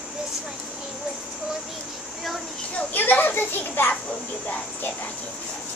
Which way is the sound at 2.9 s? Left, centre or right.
Left.